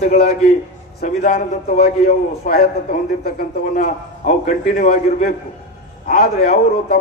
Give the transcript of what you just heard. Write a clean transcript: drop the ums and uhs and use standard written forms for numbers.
ಸಂಸ್ಥೆಗಳಾಗಿ ಸಂವಿಧಾನದತ್ತವಾಗಿ ಅವು ಸ್ವಾಯತ್ತತೆ ಹೊಂದಿರತಕ್ಕಂಥವನ್ನ ಅವು ಕಂಟಿನ್ಯೂ ಆಗಿರಬೇಕು. ಆದರೆ ಅವರು ತಮ್ಮ